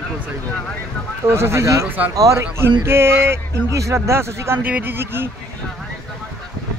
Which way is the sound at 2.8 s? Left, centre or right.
Right.